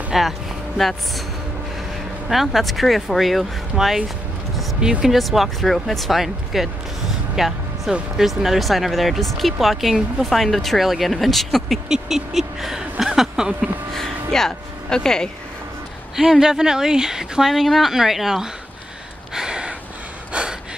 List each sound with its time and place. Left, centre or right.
0.1 s speech: centre
2.2 s speech: centre
5.0 s speech: centre
7.3 s music: centre
8.2 s speech: centre
13.0 s a sound: centre
13.9 s speech: centre
16.2 s speech: centre
19.3 s a sound: centre
20.3 s gasp: right